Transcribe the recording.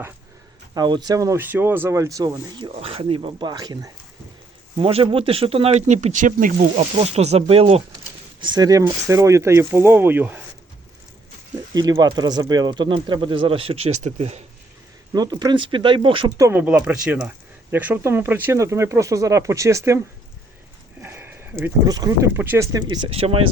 А оце воно все завальцоване. Йоханий бабахін. Може бути, що то навіть не підшипник був, а просто забило сирою тією половою. Елеватора забило. То нам треба де зараз все чистити. Ну, в принципі, дай Бог, щоб в тому була причина. Якщо в тому причина, то ми просто зараз почистимо, розкрутимо, почистимо і все має.